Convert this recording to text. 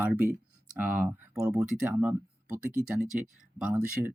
বাড়বে। পরবর্তীতে আমরা প্রত্যেকেই জানি যে বাংলাদেশের।